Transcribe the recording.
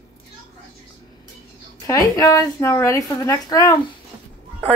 Okay, guys, now we're ready for the next round.